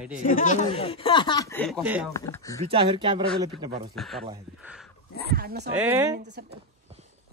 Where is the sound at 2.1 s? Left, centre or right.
Centre.